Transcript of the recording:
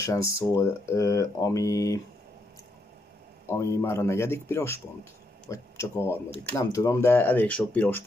Szól, ami már a negyedik piros pont? Vagy csak a harmadik? Nem tudom, de elég sok piros.